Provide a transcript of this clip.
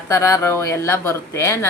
ಥರ ಎಲ್ಲ ಬರುತ್ತೆ.